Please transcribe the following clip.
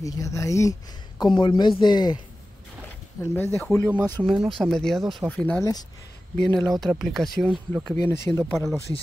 Y ya de ahí, como el mes de julio más o menos, a mediados o a finales, viene la otra aplicación, lo que viene siendo para los insectos.